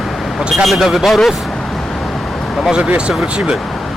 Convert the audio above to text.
Poczekamy do wyborów, to może tu jeszcze wrócimy.